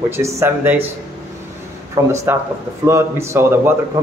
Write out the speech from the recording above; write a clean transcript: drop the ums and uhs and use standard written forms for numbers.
Which is 7 days from the start of the flood. We saw the water.